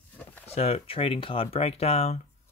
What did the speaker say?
So, trading card breakdown.